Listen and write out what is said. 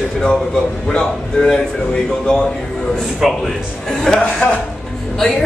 It over, but we're not doing anything illegal, don't you worry. It probably is. Well, you